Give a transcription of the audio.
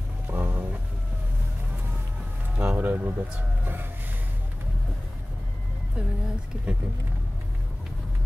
Ahoj. Náhoda je blbec. To by mělo hezky.